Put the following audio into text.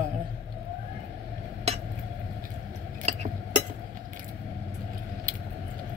อง